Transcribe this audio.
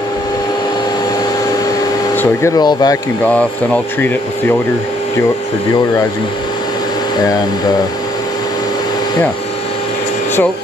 So I get it all vacuumed off, then I'll treat it with the odor for deodorizing, and yeah. So